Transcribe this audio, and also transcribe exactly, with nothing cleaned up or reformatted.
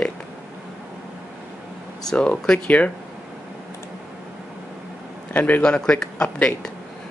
So click here and we're gonna click update.